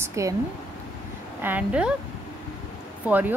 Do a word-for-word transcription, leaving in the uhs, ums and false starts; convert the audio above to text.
Skin and for your.